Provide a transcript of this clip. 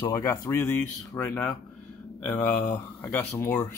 So I got 3 of these right now, and I got some more.